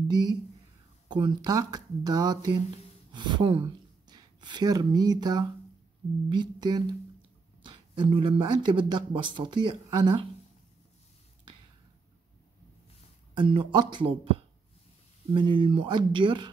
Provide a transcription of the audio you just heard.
Die Kontaktdaten vom Vermieter bitten، انه لما انت بدك بستطيع أنا انه اطلب من المؤجر.